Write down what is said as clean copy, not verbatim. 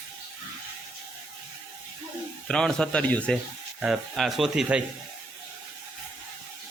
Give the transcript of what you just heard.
ત્રણ સતરિયું છે. આ ચોથી થઈ.